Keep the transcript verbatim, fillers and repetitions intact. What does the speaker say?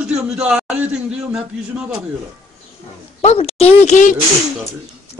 Diyor, müdahale edin diyorum, hep yüzüme bakıyorlar. Baba gel gel. Evet tabii.